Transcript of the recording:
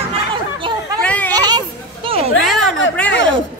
Pruébalo, pruébalo.